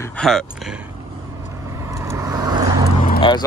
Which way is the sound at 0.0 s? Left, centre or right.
Centre.